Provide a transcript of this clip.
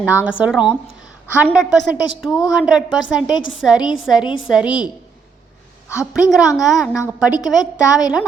நாங்கள் சொல்கிறோம் 100%, 200% சரி சரி சரி அப்படிங்கிறாங்க. நாங்கள் படிக்கவே தேவையில்லை.